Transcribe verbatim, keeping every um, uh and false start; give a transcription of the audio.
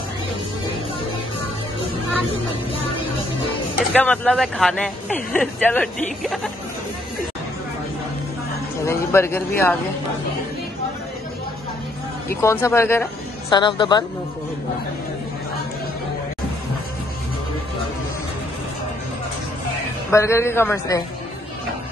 इसका मतलब है खाना है। चलो ठीक है। चलो जी बर्गर भी आ गया। ये कौन सा बर्गर है? Son of the bun burger के कमेंट्स ने।